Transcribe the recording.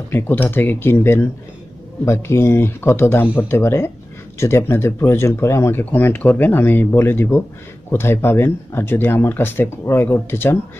আপনি কোথা থেকে কিনবেন বা কি কত দাম পড়তে পারে, যদি আপনাদের প্রয়োজন পড়ে আমাকে কমেন্ট করবেন, আমি বলে দিব কোথায় পাবেন। আর যদি আমার কাছ থেকে ক্রয় করতে চান।